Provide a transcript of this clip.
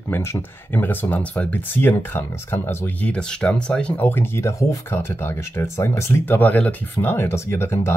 Menschen im Resonanzfall beziehen kann. Es kann also jedes Sternzeichen auch in jeder Hofkarte dargestellt sein. Es liegt aber relativ nahe, dass ihr darin